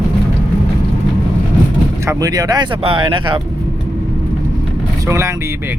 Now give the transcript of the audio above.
ขับมือเดียวได้สบายนะครับ ช่วงล่างดีเบรก